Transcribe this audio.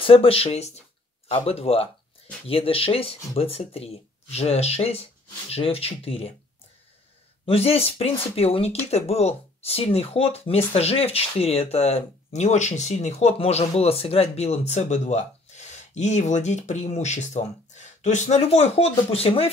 cb6, ab2, ed6, bc3, gh6, gf4. Но здесь, в принципе, у Никиты был сильный ход. Вместо gf4 это не очень сильный ход. Можно было сыграть белым cb2 и владеть преимуществом. То есть на любой ход, допустим,